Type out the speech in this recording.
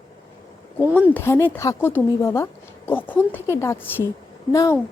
কোন ধ্যানে থাকো তুমি বাবা? কখন থেকে ডাকছি, নাও।